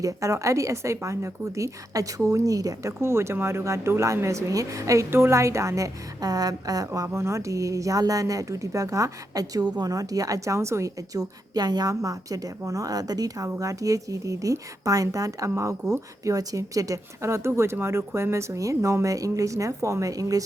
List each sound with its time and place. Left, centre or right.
0.0 s speech: right
3.0 s speech: right
7.1 s speech: right